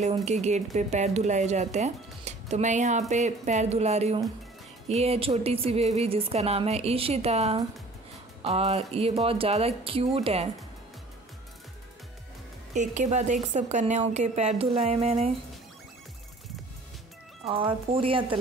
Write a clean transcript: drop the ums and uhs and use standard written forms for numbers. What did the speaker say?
उनके गेट पे पैर धुलाए जाते हैं, तो मैं यहाँ पे पैर धुला रही हूँ। ये है छोटी सी बेबी जिसका नाम है ईशिता और ये बहुत ज़्यादा क्यूट है। एक के बाद एक सब कन्याओं के पैर धुलाए मैंने और पूरियाँ।